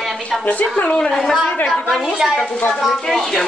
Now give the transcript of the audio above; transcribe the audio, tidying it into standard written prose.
No sit mä luulen, että mä siirränkin tämän mustikkakuvan tänne keittiön.